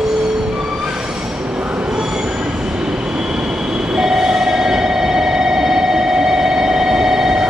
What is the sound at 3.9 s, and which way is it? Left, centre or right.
Train, centre.